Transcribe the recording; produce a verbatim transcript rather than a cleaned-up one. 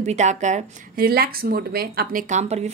बिताकर relax mode में अपने काम पर भी।